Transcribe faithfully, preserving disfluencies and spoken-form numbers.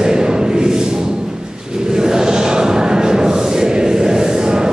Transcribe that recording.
Svetom pismu, izašao na nebo, sjedi.